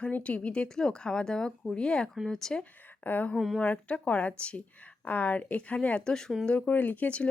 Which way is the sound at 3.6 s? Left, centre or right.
Left.